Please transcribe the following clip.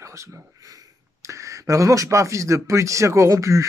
Malheureusement. Malheureusement, je suis pas un fils de politicien corrompu.